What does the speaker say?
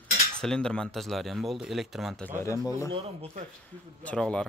Silindr montajlari ham bo'ldi, elektr montajlari ham bo'ldi. Chiroqlar.